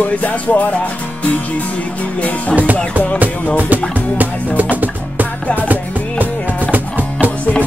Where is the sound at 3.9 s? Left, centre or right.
Right.